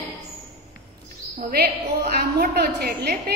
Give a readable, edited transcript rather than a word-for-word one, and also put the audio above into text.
હવે ઓ આ મોટો છે એટલે.